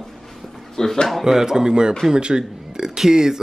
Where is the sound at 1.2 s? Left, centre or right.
Centre.